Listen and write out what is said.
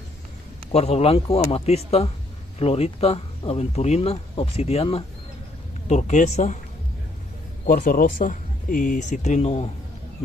Cuarzo blanco, amatista, florita, aventurina, obsidiana, turquesa, cuarzo rosa y citrino.